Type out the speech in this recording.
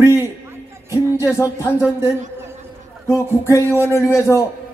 우리 김재섭 당선된 그 국회의원을 위해서.